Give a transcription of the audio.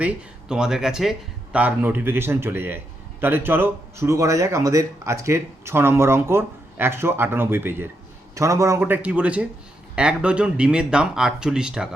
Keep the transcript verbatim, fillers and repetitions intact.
তোমাদের কাছে তার নোটিফিকেশান চলে যায়। তাহলে চলো শুরু করা যাক আমাদের আজকের ছ নম্বর অঙ্কর একশো আটানব্বই পেজের। ছ নম্বর অঙ্কটা কি বলেছে? এক ডজন ডিমের দাম আটচল্লিশ টাকা।